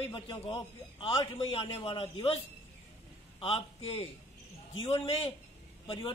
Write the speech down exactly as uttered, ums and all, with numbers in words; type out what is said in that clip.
बच्चों को आठ मई आने वाला दिवस आपके जीवन में परिवर्तन।